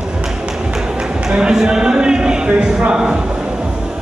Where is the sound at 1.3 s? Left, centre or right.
Centre.